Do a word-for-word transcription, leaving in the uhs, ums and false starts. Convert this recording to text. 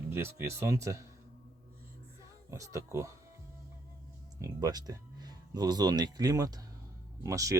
Блискує сонце. Ось тако. Як бачите, двохзонний клімат. Машина.